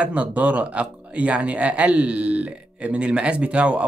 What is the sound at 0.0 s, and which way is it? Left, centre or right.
A man's voice, right.